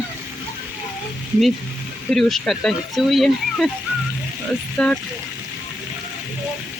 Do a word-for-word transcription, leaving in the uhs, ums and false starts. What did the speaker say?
Мій Хрюшка танцює. Ось так.